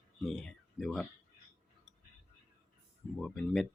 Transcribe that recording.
นี่ดูครับ บัวเป็นเม็ด